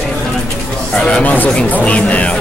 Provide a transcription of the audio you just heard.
Alright, Imon's looking clean now.